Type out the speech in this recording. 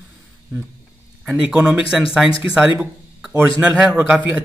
And economics and science की सारी book original है और काफ़ी।